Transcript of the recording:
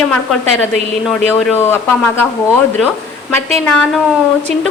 ಮಾಡ್ಕೊಳ್ತಾ ಇರೋದು ಇಲ್ಲಿ ನೋಡಿ, ಅವರು ಅಪ್ಪ ಮಗ ಹೋದರು. ಮತ್ತು ನಾನು ಚಿಂಟು.